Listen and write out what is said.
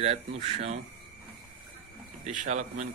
Direto no chão. E deixar ela comendo.